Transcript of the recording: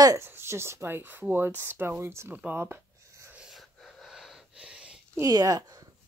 It's just like word spellings, Bob. Yeah.